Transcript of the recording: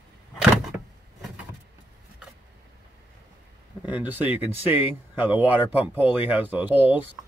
And just so you can see how the water pump pulley has those holes.